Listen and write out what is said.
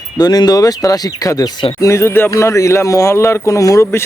দৈনন্দিনভাবে তারা শিক্ষা দিচ্ছে। আপনি যদি আপনার মহল্লার কোনো মুরব্বীর।